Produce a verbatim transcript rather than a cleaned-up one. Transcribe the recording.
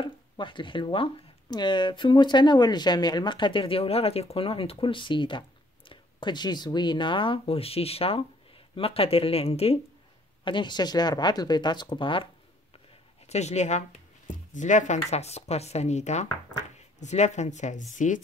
واحد الحلوة في متناول الجميع، المقادير ديالها غادي يكونوا عند كل سيده، وكتجي زوينة وهشيشه. المقادير اللي عندي غادي نحتاج لها أربعة البيضات كبار، نحتاج ليها زلافه نتاع السكر سنيده، زلافه نتاع الزيت.